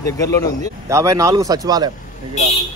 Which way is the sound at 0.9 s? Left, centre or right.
Centre.